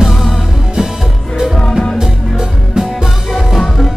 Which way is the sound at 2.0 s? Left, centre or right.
Centre.